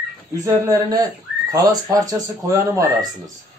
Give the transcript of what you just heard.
Üzerlerine kalas parçası koyanı mı ararsınız?